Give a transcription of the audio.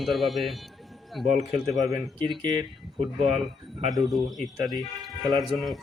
সুন্দরভাবে বল খেলতে পারবেন। ক্রিকেট, ফুটবল, হাডুডু ইত্যাদি খেলার জন্য।